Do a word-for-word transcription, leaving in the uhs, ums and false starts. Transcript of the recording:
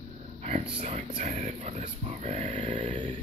I'm so excited for this movie.